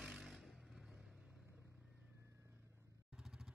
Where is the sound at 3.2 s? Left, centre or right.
Centre.